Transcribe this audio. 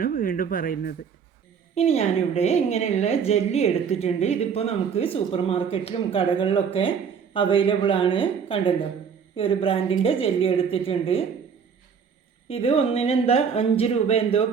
വീണ്ടും പറയുന്നത്. ഇനി ഞാനിവിടെ ഇങ്ങനെയുള്ള ജെല്ലി എടുത്തിട്ടുണ്ട്. ഇതിപ്പോൾ നമുക്ക് സൂപ്പർ മാർക്കറ്റിലും കടകളിലൊക്കെ അവൈലബിൾ ആണ്. കണ്ടല്ലോ, ഈ ഒരു ബ്രാൻഡിന്റെ ജെല്ലി എടുത്തിട്ടുണ്ട്. ഇത് ഒന്നിനെന്താ 5 രൂപ എന്തോ.